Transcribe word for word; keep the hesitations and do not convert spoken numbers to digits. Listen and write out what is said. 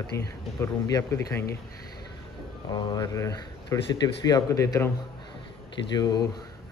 हैं। ऊपर रूम भी आपको दिखाएंगे और थोड़ी सी टिप्स भी आपको देता रहूँ कि जो।